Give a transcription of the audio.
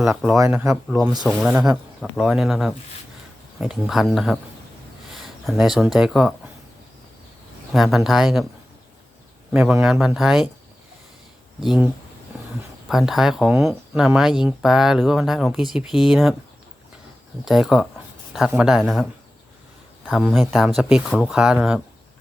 หลักร้อยนะครับ รวมส่งแล้วนะครับ หลักร้อยเนี่ยนะครับ ไม่ถึงพันนะครับ อันใดสนใจก็ งานพันท้ายครับ แม่ว่างานพันท้าย ยิง พันท้ายของหน้าไม้ยิงปลาหรือว่าพันท้ายของ PCP นะครับ สนใจก็ทักมาได้นะครับ ทำให้ตามสเปคของลูกค้านะครับ